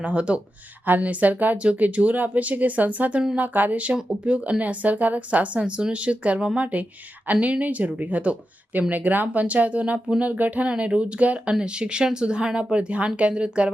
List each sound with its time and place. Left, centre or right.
0.0 s a woman's voice: right